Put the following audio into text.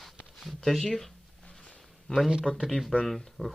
Тяжів. Мені потрібен.